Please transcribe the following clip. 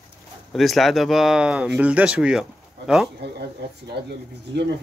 هذه سلعه دابا مبلده شوية. ها هاد السلعة ديال البلدية ما.